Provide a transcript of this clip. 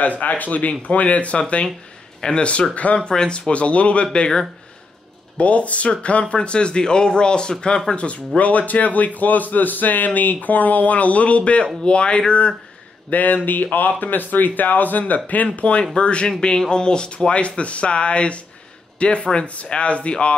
As actually being pointed at something, and the circumference was a little bit bigger. Both circumferences, the overall circumference was relatively close to the same. The Cornwell one a little bit wider than the Optimus 3000, the pinpoint version being almost twice the size difference as the